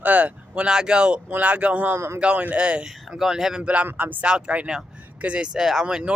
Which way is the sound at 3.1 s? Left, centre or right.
Centre.